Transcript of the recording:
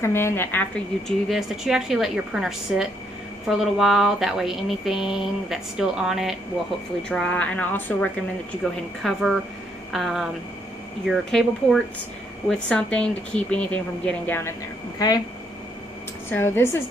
Recommend that after you do this, that you actually let your printer sit for a little while. That way anything that's still on it will hopefully dry. And I also recommend that you go ahead and cover your cable ports with something to keep anything from getting down in there, okay? So this is